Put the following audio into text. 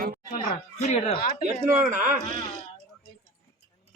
எடுத்துன்னு வாங்கண்ணா.